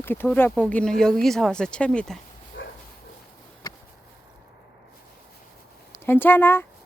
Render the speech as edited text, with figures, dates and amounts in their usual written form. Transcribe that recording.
이렇게 돌아보기는 여기서 와서 처음이다. 괜찮아?